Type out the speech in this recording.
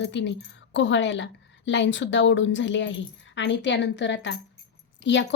पद्धतीने कोहळ्याला लाईनसुद्धा ओढून झाली आहे. आणि त्यानंतर आता या.